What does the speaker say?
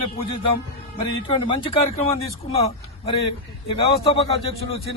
పూజిద్దాం. మరి ఇటువంటి మంచి కార్యక్రమాన్ని తీసుకున్న మరి ఈ వ్యవస్థాపక అధ్యక్షులు.